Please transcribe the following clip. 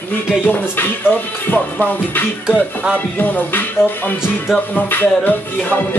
Nigga, on the speed up, you can fuck around, get deep cut. I be on a re-up, I'm G'd up and I'm fed up. Die houden.